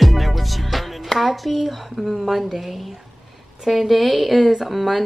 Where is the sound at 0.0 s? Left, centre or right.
Centre.